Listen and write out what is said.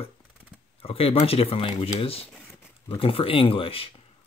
Okay, a bunch of different languages. Looking for English.